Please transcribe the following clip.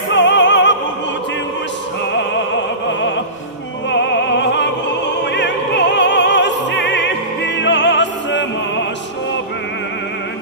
Ukuthi nguShaka.